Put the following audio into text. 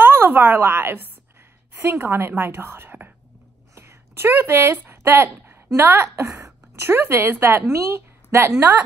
All of our lives. Think on it, my daughter. Truth is that not